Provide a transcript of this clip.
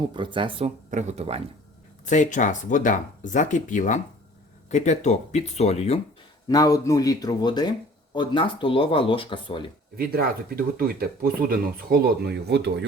Процесу приготування. В цей час вода закипіла, кип'яток підсолюю. На 1 літру води 1 столова ложка солі. Відразу підготуйте посудину з холодною водою.